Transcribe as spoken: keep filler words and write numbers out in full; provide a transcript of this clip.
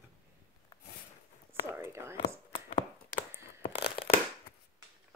Sorry guys.